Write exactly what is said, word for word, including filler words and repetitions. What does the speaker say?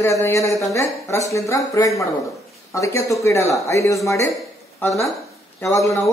ಅದನ್ನ ಏನಾಗುತ್ತೆ ಅಂದ್ರೆ ರಸ್ಟ್ ಲಿಂತ್ರ ಪ್ರಿವೆಂಟ್ ಮಾಡಬಹುದು. ಅದಕ್ಕೆ ತುಕ್ಕು ಹಿಡಲ್ಲ. ಆಯಿಲ್ ಯೂಸ್ ಮಾಡಿ ಅದನ್ನ ಯಾವಾಗ್ಲೂ ನಾವು.